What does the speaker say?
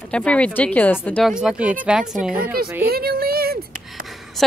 Don't be ridiculous. The dog's lucky it's vaccinated. Cocker Spaniel land.